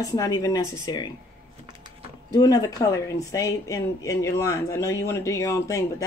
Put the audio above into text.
That's not even necessary. Do another color and stay in your lines. I know you want to do your own thing, but